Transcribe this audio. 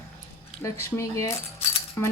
ಲಕ್ಷ್ಮಿಗೆ.